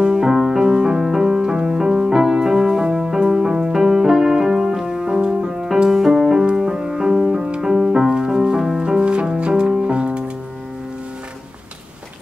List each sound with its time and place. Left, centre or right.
0.0 s music: centre